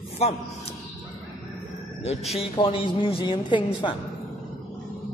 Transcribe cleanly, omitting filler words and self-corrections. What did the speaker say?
Fam. The cheek on these museum things, fam.